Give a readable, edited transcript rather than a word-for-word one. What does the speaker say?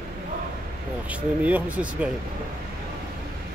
Aqc 175.